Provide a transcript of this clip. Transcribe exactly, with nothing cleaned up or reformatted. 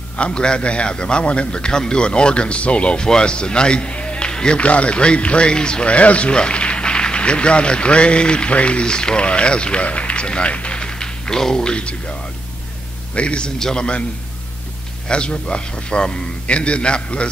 I'm glad to have him. I want him to come do an organ solo for us tonight. Give God a great praise for Ezra. Give God a great praise for Ezra tonight. Glory to God. Ladies and gentlemen, Ezra Buffer from Indianapolis.